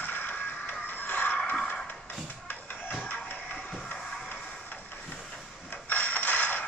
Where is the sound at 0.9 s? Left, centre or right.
Left.